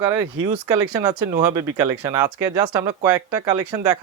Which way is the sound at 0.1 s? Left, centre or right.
Centre.